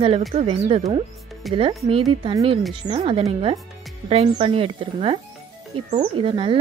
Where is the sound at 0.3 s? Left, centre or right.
Right.